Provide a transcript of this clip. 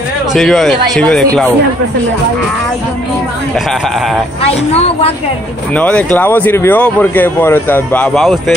Sirvió de clavo. Ay, no, Walker. No, de clavo sirvió porque va usted.